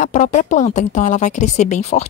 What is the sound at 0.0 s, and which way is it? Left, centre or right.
A woman's voice, left.